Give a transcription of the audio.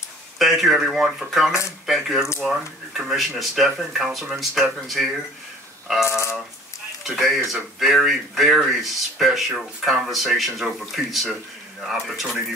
Thank you, everyone, for coming. Thank you, everyone. Commissioner Steffen, Councilman Steffen's here. Today is a very, very special Conversations Over Pizza opportunity.